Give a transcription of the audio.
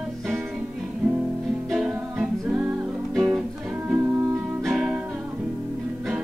Степи.